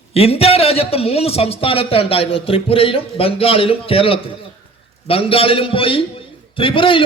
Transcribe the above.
India രാജ്യത്ത് 3 സംസ്ഥാനത്തെ ഉണ്ടായിരുന്നത്, ത്രിപുരയിലും ബംഗാളിലും കേരളത്തിലും. ബംഗാളിലും പോയി, ത്രിപുരയിലും.